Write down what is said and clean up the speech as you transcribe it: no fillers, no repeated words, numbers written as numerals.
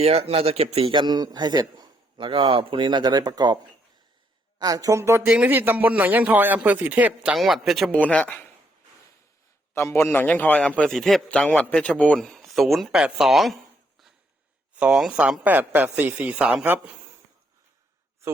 น่าจะเก็บสีกันให้เสร็จ แล้วก็พรุ่งนี้น่าจะได้ประกอบ ชมตัวจริงได้ที่ตำบลหนองยางทอยอำเภอศรีเทพจังหวัดเพชรบูรณ์ฮะ ตำบลหนองยางทอยอำเภอศรีเทพจังหวัดเพชรบูรณ์ 082 238 8443 ครับ